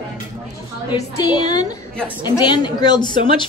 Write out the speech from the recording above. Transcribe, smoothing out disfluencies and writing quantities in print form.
There's Dan. Yes. And Dan grilled so much